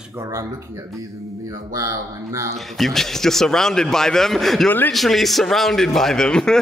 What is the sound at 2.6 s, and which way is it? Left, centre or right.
A man's voice, centre.